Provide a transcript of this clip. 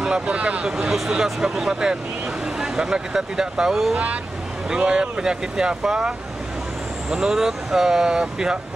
Melaporkan ke gugus tugas kabupaten karena kita tidak tahu riwayat penyakitnya apa. Menurut pihak.